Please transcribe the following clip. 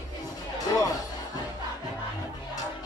One.